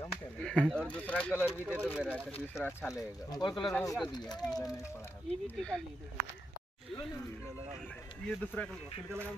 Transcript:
और दूसरा कलर भी दे दो मेरा, दूसरा अच्छा लगेगा। और कलर हमको दिया है। ये भी टीका लीजिए। ये दूसरा कलर।